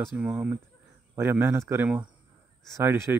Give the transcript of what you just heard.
یِمو آمٕتۍ، واریاہ محنت کٔر یِمو۔ سایڈٕ جایہِ۔